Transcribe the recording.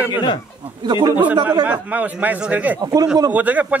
इदा कुलुम कुलुम ता। कुलुम कुलुम।